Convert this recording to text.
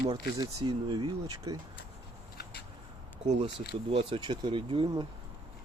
Амортизаційною вілочкою. Колесо тут 24 дюйми.